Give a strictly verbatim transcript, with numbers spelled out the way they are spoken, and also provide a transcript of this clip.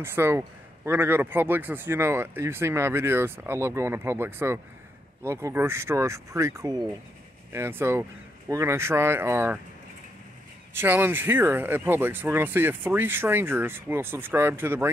So we're gonna go to Publix. As you know, you've seen my videos. I love going to Publix. So local grocery store is pretty cool. And so we're gonna try our challenge here at Publix. We're gonna see if three strangers will subscribe to the Brain.